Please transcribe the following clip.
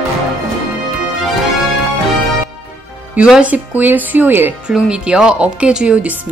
6월 19일 수요일 블루미디어 업계 주요 뉴스입니다.